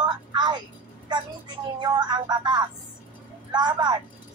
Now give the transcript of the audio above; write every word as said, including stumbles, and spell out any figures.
Ay gamitin ninyo ang batas laban.